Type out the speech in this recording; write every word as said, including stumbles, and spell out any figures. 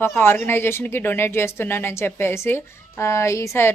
ఒక ఆర్గనైజేషన్కి డొనేట్ చేస్తున్నానని చెప్పేసి. ఆ, ఈసారి.